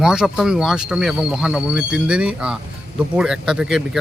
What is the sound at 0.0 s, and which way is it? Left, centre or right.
Speech, centre.